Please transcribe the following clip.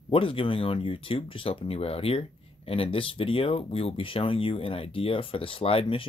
What is going on YouTube? Just helping you out here. And in this video, we will be showing you an idea for the slide mission.